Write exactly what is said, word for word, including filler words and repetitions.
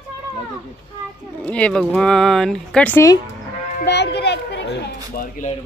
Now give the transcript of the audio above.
ये भगवान कट सी बैठ के रैक पे रखे हैं। बाहर की लाइट।